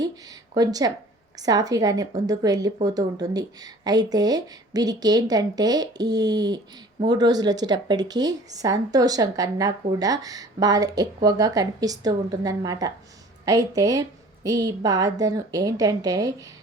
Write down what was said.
కొంచెం సాఫీగానే ముందుకు వెళ్ళిపోతూ ఉంటుంది. అయితే వీరికి ఏంటంటే ఈ 3 రోజులు వచ్చేటప్పటికి సంతోషం కన్నా కూడా బాధ ఎక్కువగా కనిపిస్తూ ఉంటుందన్నమాట. అయితే ఈ బాధను ఏంటంటే.